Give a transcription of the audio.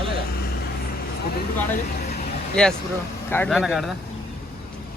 Yes bro, काढ. काढ.